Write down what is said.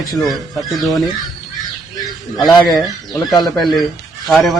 అధ్యక్షులు సత్యధోని, అలాగే ఉలకల్లపల్లి కార్యవర్గ.